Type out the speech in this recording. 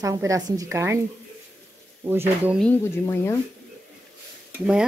Um pedacinho de carne. Hoje é domingo de manhã. De manhã.